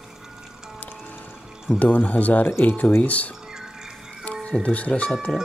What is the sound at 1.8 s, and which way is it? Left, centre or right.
Speech, left.